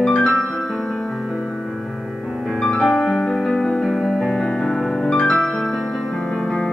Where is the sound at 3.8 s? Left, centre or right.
Centre.